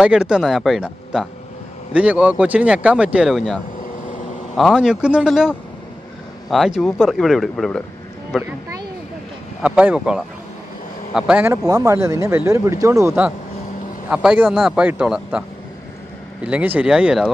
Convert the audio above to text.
അപ്പായിക്ക് എടുത്തു തന്നാ അപ്പായി ഇടാം. താ ഇത് കൊച്ചിന് ഞെക്കാൻ പറ്റിയാലോ കുഞ്ഞാ? ആ ഞെക്കുന്നുണ്ടല്ലോ. ആ സൂപ്പർ. ഇവിടെ ഇവിടെ ഇവിടെ ഇവിടെ ഇവിടെ അപ്പായി പൊക്കോളാം. അപ്പായി അങ്ങനെ പോകാൻ പാടില്ല, നിന്നെ വലിയൊരു പിടിച്ചോണ്ട് പോത്താ. അപ്പായിക്ക് തന്നാ അപ്പായി ഇട്ടോളാം. താ, ഇല്ലെങ്കിൽ ശരിയായില്ല.